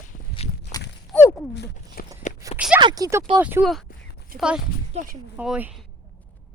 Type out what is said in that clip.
O kurde. W krzaki to poszło. Patrz. To się Oj.